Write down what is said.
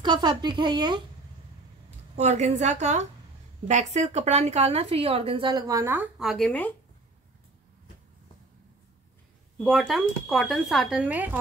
का फैब्रिक है ये ऑर्गेन्जा का। बैक से कपड़ा निकालना, फिर ये ऑर्गेन्जा लगवाना आगे में। Bottom cotton satin में।